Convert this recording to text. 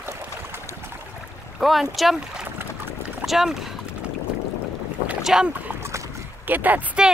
Go on, jump, jump, jump. Get that stick.